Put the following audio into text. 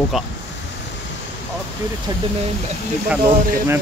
का। आखिर छड़ने महल लोग फिरने।